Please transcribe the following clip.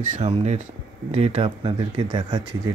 সামনের যেটা আপনাদেরকে দেখাচ্ছি, যে।